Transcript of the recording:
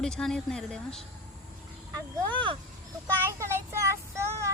छान येत नाही रे देवांश. अगं, तू काय करायचं असं?